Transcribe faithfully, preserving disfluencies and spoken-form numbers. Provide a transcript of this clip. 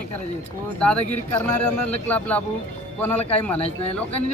करायची. को- दादागिरी करणाऱ्यांना लकलाप लाभू, कोणाला काही म्हणायचं नाही लोकांनी.